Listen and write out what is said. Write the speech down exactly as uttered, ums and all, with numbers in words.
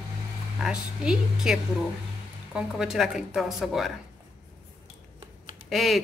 Acho... Ih, quebrou. Como que eu vou tirar aquele troço agora? Eita.